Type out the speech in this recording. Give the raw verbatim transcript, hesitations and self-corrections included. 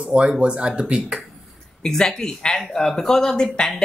Oil was at the peak. Exactly. And uh, because of the pandemic,